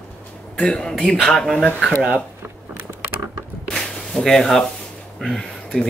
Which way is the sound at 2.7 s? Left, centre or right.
Right.